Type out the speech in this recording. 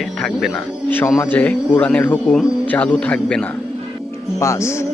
থাকবে না। সমাজে কোরআনের হুকুম চালু থাকবে না। 5।